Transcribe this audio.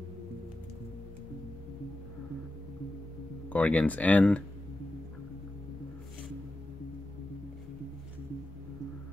Gorgon's End.